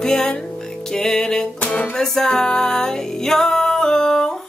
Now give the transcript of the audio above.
Piel me quiere confesar. Yo.